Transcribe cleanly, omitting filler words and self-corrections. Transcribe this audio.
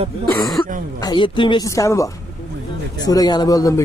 7500 kami bor. So'ragani bo'ldim.